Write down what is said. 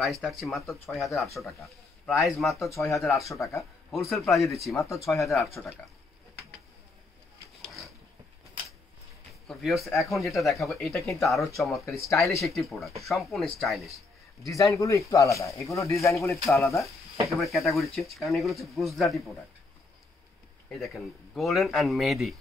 Price থাকছে মাত্র 6800 টাকা। প্রাইস মাত্র 6800 টাকা। হোলসেল প্রাইসে দিচ্ছি মাত্র 6800 টাকা। তো ভিউয়ার্স, এখন যেটা দেখাবো এটা কিন্তু আরো চমৎকার স্টাইলিশ একটি প্রোডাক্ট, সম্পূর্ণ স্টাইলিশ। ডিজাইনগুলো একটু আলাদা, এগুলো ডিজাইনগুলো একটু আলাদা, একেবারে ক্যাটাগরি চেঞ্জ, কারণ এগুলো হচ্ছে গুজরাটি প্রোডাক্ট। এই দেখেন গোল্ডেন অ্যান্ড মেহেদি।